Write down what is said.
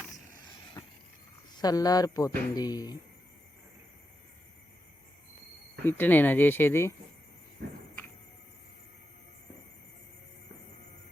చల్లారిపోతుంది. ఇట్టనేనా చేసేది?